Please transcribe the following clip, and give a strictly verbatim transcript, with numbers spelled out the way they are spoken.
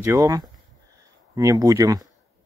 Идем, не будем.